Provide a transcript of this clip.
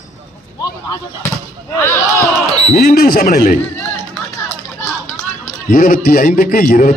மீண்டும் சமநிலை 25க்கு 20.